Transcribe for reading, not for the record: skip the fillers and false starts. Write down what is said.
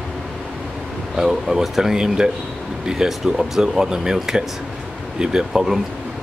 I was telling him that he has to observe all the male cats. If they have problem.